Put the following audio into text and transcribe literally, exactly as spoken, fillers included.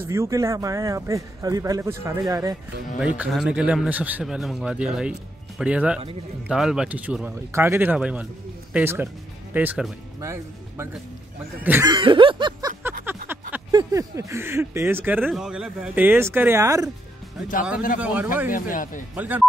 View के लिए हम आए हैं यहाँ पे। अभी पहले कुछ खाने जा रहे हैं भाई। खाने के लिए हमने सबसे पहले मंगवा दिया भाई बढ़िया सा दाल बाटी चूरमा। भाई खा के दिखा भाई, मालूम टेस्ट कर, टेस्ट कर भाई। मैं बंद कर, बंद कर। टेस्ट कर, टेस्ट कर यार। चाहता तेरा फोन फेंक दिया हम यहाँ पे।